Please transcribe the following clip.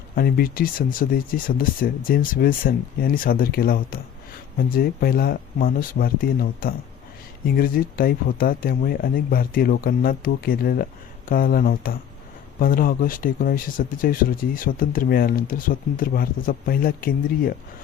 आणि ब्रिटिश संसदेचे सदस्य जेम्स विल्सन यांनी सादर केला होता. म्हणजे पहिला माणूस भारतीय नव्हता. इंग्रजीत टाईप होता, त्यामुळे अनेक भारतीय लोकांना तो केलेला कळाला नव्हता. 15 ऑगस्ट 1947 रोजी स्वातंत्र्य मिळाल्यानंतर स्वतंत्र भारताचा पहिला केंद्रीय.